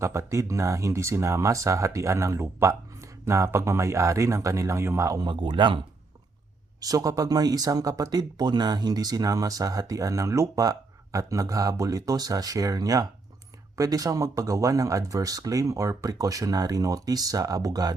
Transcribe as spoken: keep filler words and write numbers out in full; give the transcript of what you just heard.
Kapatid na hindi sinama sa hatian ng lupa na pagmamay-ari ng kanilang yumaong magulang. So kapag may isang kapatid po na hindi sinama sa hatian ng lupa at naghahabol ito sa share niya, pwede siyang magpagawa ng adverse claim or precautionary notice sa abogado.